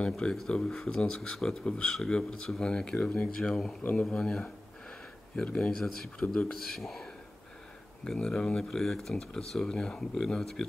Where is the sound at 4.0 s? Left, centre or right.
Centre.